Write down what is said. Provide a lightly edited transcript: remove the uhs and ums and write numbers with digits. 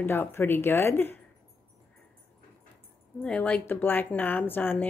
Turned out pretty good. I like the black knobs on there.